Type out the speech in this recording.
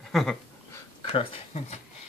Cracking.